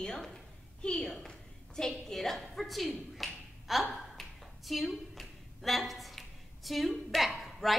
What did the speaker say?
Heel, heel. Take it up for two. Up, two, left, two, back, right.